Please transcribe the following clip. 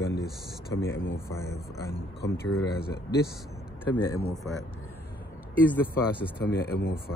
On this Tamiya MO5 and come to realize that this Tamiya MO5 is the fastest Tamiya MO5.